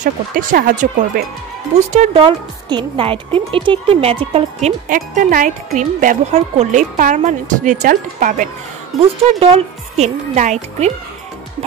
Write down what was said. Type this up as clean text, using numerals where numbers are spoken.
করতে সাহায্য করবে। Booster doll skin night cream, এটি একটি ম্যাজিক্যাল ক্রিম। একটা নাইট ক্রিম ব্যবহার করলেই পার্মানেন্ট রেজাল্ট পাবেন। Booster doll skin night cream.